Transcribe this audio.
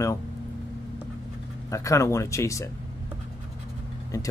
I kind of want to chase it until